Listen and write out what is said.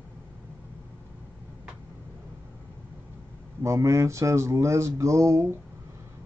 My man says, let's go.